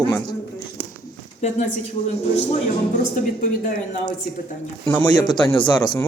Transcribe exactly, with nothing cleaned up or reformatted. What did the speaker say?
Документ. п'ятнадцять хвилин пройшло, я вам просто відповідаю на оці питання. На моє питання зараз ви